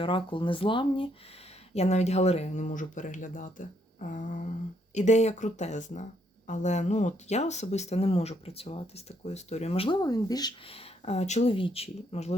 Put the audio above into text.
Оракул незламні. Я навіть галерею не можу переглядати. Ідея крутезна, але, ну, от я особисто не можу працювати з такою історією. Можливо, він більш чоловічий, можливо,